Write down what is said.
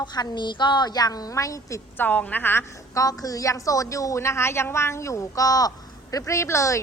คันนี้ก็ยังไม่ติดจองนะคะ ก็คือยังโสดอยู่นะคะ ยังว่างอยู่ก็รีบๆเลย